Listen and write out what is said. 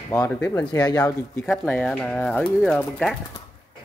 Bò trực tiếp lên xe giao chị khách này là ở dưới Bưng Cát.